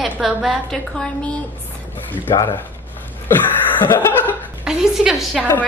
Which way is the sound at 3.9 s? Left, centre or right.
Left.